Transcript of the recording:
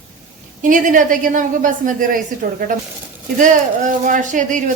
ഇനി ഇതിന്റെ അകത്തേക്ക് നമുക്ക് ബസ്മതി റൈസ് ഇട്ട് കൊടുക്കട്ടോ. ഇത് വാഷ് ചെയ്ത് 20